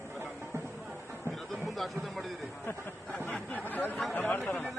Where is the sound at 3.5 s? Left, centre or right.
Left.